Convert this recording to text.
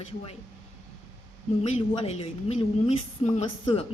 ช่วย มึงไม่รู้อะไรเลย มึงไม่รู้ มึงมาเสือก